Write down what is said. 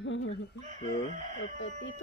Los petitos.